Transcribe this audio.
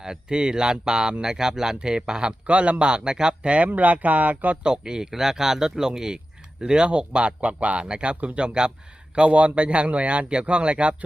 ที่ลานปาล์มนะครับลานเทปาล์มก็ลำบากนะครับ แถมราคาก็ตกอีก ราคาลดลงอีก เหลือ 6 บาทกว่าๆนะครับคุณผู้ชมครับก็วอนไปยังหน่วยงานเกี่ยวข้องเลยครับ